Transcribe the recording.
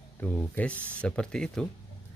Tuh guys, seperti itu.